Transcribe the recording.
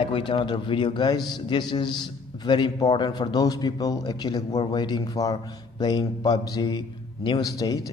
Back with another video, guys. This is very important for those people actually who are waiting for playing PUBG New State.